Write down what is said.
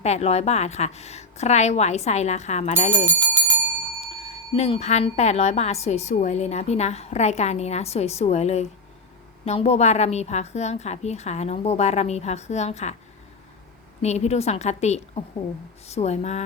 1,800 บาทค่ะ ใครไหวใส่ราคามาได้เลย 1,800 บาทสวยๆเลยนะพี่นะ รายการนี้นะ สวยๆเลย น้องโบบารมีพาเครื่องค่ะ พี่ขาน้องโบบารมีพาเครื่องค่ะ นี่พี่ดูสังคติ โอ้โห สวยมาก